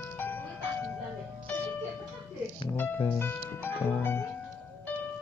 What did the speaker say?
Oke, kita.